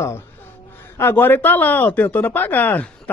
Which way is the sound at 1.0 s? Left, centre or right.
Left.